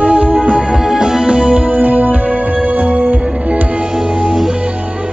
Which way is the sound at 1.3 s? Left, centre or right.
Right.